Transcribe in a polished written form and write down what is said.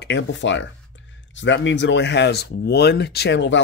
Amplifier. So that means it only has one channel of